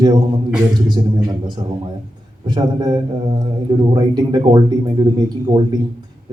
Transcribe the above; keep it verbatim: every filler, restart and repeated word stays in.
വിജയമാവണമെന്ന് വിചാരിച്ചൊരു സിനിമയൊന്നല്ല സർവമായ. പക്ഷെ അതിന്റെ അതിന്റെ ഒരു റൈറ്റിങ്ങിന്റെ ക്വാളിറ്റിയും അതിന്റെ ഒരു മേക്കിംഗ് ക്വാളിറ്റിയും.